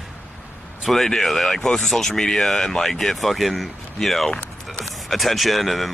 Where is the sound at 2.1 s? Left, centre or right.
Centre.